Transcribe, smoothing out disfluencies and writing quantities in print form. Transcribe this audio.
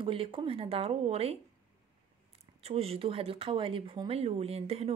نقول لكم هنا ضروري توجدوا هاد القوالب هما الأولين، دهنوا.